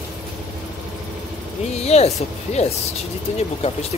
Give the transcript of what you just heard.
I jest, jest, czyli to nie był kapeć.